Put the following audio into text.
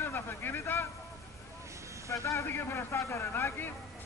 Τα αυτοκίνητα, πετάχτηκε μπροστά το ρενάκι.